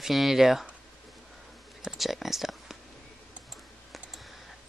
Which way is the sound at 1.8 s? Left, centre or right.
Centre.